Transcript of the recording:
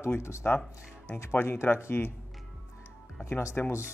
Gratuitos, tá? A gente pode entrar aqui. Aqui nós temos